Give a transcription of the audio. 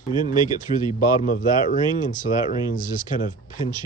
We didn't make it through the bottom of that ring, and so that ring is just kind of pinching.